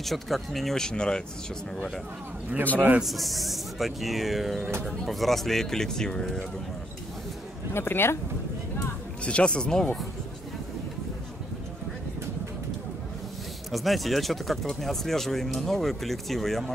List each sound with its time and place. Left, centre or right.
0.0 s speech: centre
3.0 s speech: centre
7.7 s speech: left
9.2 s speech: centre
13.7 s speech: centre